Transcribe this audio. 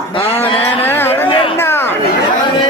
නෑ නෑ නෑ අර දෙන්න.